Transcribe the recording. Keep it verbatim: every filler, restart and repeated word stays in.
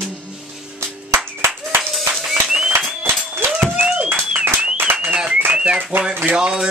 And at, at that point, we all.